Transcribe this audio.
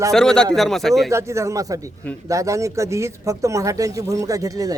सर्व जाती धर्मासाठी आहे. सर्व जाती धर्मासाठी. दादांनी कधीच फक्त मराठ्यांची भूमिका घेतली नाही.